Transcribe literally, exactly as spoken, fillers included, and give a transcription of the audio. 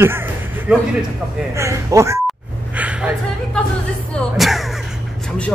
여기를 잠깐. 예. 어. 아, 재밌다, 주짓수. 잠시만.